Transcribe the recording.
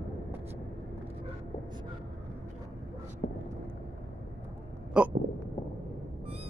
Oh.